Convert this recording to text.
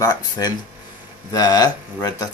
Backfin there. I read that.